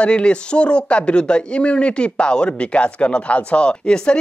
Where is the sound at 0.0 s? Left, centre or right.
Left.